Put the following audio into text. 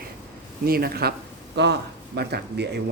นี่นะครับก็มาจาก DIY.